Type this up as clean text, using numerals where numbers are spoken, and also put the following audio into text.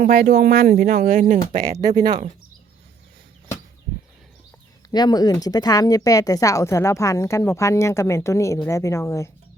งไผดวงมันพี่น้องเอ้ย18เด้อพี่น้อง แล้วมื้ออื่นสิไปถามยายแปแต่เช้าเถื่อเราพันคันบ่พันยังก็แม่นตัวนี้อยู่แล้วพี่น้องเอ้ย